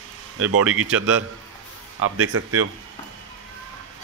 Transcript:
ये बॉडी की चादर आप देख सकते हो।